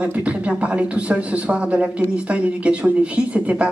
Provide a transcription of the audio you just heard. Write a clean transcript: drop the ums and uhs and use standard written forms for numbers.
Pu très bien parler tout seul ce soir de l'Afghanistan et l'éducation des filles, c'était pas